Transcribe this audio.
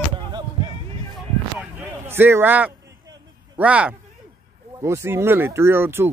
Say, Rob. Rob. Go see Millie, 3 on 2.